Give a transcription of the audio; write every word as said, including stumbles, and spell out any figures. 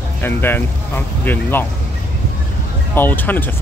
And then uh, Yuen Long. Alternative.